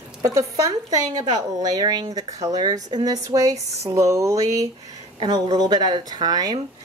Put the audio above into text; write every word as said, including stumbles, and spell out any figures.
But the fun thing about layering the colors in this way, slowly and a little bit at a time,